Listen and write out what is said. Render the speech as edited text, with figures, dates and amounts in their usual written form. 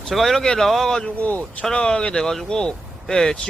제가 이렇게 나와가지고 촬영하게 돼가지고, 예.